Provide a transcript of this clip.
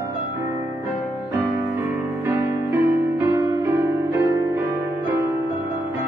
(no speech)